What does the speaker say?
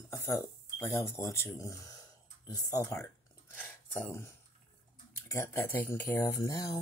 I felt like I was going to just fall apart. So I got that taken care of now.